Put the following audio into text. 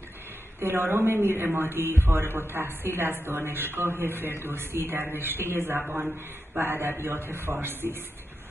دلارام میرعمادی فارغ التحصیل از دانشگاه فردوسی در رشته زبان و ادبیات فارسی است.